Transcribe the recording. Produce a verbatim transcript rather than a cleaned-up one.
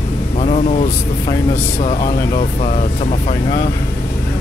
Manono is the famous uh, island of uh, Tamafaiga.